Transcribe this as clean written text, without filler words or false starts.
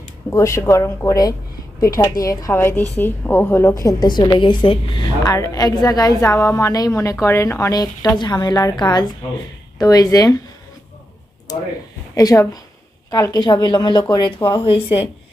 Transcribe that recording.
গোশ গরম করে পিঠা দিয়ে খাওয়াই দিছি, ও হলো খেলতে চলে গেছে। আর এক জায়গায় যাওয়া মানেই মনে করেন অনেকটা ঝামেলার কাজ। তো এই যে এসব কালকে সব এলোমেলো করে ধোয়া হয়েছে।